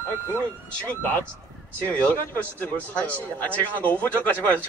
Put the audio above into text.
아니, 그걸 지금 낮 지금 시간이 몇 시인데 벌써 1시. 아, 제가 한 5분 전까지만 해도.